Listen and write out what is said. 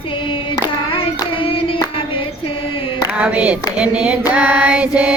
છે, જાય છે ને આવે છે. આવે છે ને જાય છે.